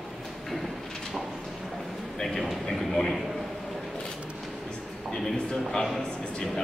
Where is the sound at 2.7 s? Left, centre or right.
Centre.